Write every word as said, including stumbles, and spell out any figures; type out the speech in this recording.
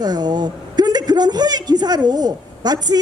그런데 그런 허위 기사로 마치.